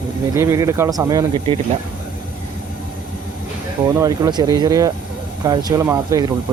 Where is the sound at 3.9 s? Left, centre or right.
Centre.